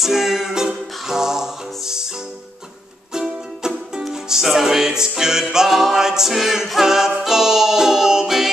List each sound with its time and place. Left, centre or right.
0.0 s music: centre
3.1 s music: centre